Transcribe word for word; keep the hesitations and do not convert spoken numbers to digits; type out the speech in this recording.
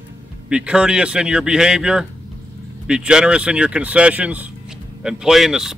Be courteous in your behavior, be generous in your concessions, and play in the